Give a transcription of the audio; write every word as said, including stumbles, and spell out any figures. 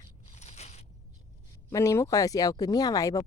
มันนี้มุกข่อยสิเอาคือเมียไหวบ่